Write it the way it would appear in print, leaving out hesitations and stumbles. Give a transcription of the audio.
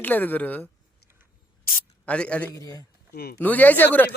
లేదు గురు. అది అది నువ్వు చేసే గురు.